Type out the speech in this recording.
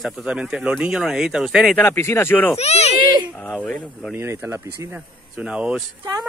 Está totalmente. Los niños lo necesitan. ¿Ustedes necesitan la piscina, sí o no? Sí. Ah, bueno, los niños necesitan la piscina. Es una voz.